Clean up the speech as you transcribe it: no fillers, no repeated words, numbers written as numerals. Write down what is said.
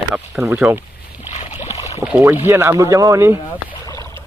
ครับท่านผู้ชม โอ้โหเฮียน้ำลึกยังวะวันนี้